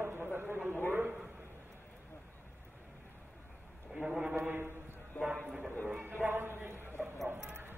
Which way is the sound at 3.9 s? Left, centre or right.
Centre.